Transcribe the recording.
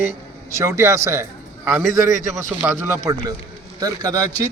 शेवटी असं आहे, आम्ही जर याच्यापासून बाजूला पडलं तर कदाचित.